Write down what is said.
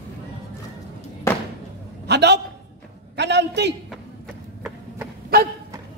Hadap kanan ti.